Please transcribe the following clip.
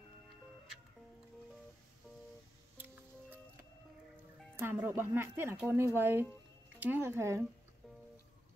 តាមរបស់ម៉ាក់ទៀតអាកូននេះវៃអូខេ។